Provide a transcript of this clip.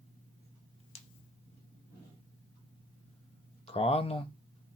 Кано.